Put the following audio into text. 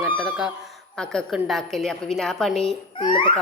അങ്ങനത്തതൊക്കെ മക്കൾക്ക് ഉണ്ടാക്കൽ. അപ്പോൾ പിന്നെ ആ പണി ഇന്നിപ്പോൾ.